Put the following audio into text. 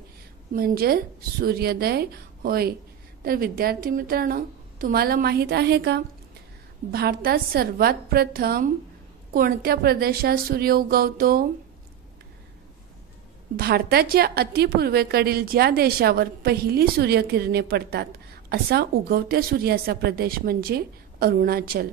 म्हणजे सूर्योदय होय. तर विद्यार्थी मित्रांनो, तुम्हाला माहीत आहे का भारतात सर्वात प्रथम कोणत्या प्रदेशात सूर्य उगवतो? भारताच्या अतिपूर्वेकडील ज्या देशावर पहिली सूर्यकिरणे पडतात असा उगवत्या सूर्याचा प्रदेश म्हणजे अरुणाचल.